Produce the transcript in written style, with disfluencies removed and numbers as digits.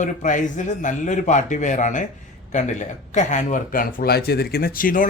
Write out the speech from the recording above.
ഒരു പ്രൈസിൽ നല്ലൊരു പാർട്ടി വെയർ ആണ്. കണ്ടില്ലേ, ഒക്കെ ഹാൻഡ് വർക്കാണ് ഫുള്ളായി ചെയ്തിരിക്കുന്നത്. ചിനോൺ.